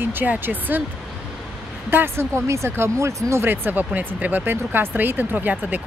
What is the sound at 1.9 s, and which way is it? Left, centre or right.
Speech, right.